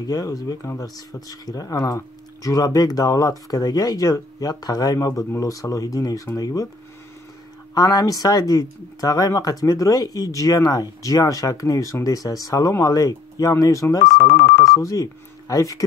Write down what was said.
Ӯзбек дар сифаташ хира. Ана Ҷурабек Давлатов кадага, иҷа як тағай ма буд, Мулло Салоҳиддин нависондагӣ буд. Ана ҳами сайти тағай ма қати медурай, и ҷиянай, ҷиян шакл нависондаеса. Салом алейк, иам нависонда, салом ака созӣ. Ай фикр.